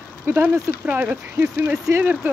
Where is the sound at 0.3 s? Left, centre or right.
Right.